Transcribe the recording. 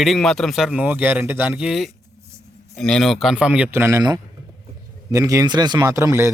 Reading మాత్రం sir no guarantee, దానికి నేను కన్ఫామ్ చెప్తున్నాను నేను. దీనికి ఇన్సూరెన్స్ మాత్రం లేదు.